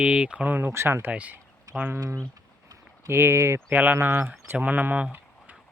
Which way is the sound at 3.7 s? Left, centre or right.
Right.